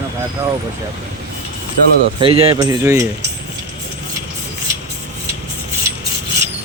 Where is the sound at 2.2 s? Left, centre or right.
Right.